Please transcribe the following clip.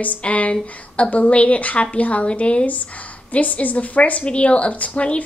And a belated happy holidays. This is the first video of